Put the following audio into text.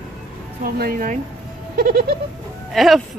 $12.99. F.